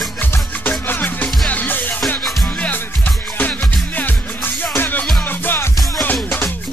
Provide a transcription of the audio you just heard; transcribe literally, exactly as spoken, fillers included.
I'm with the seven, seven, eleven, seven, eleven, seven with the posse roll.